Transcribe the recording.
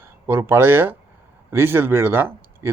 ஒரு பழைய ரீசேல் வீடு தான்.